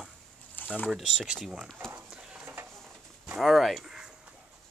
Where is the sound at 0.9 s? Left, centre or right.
Centre.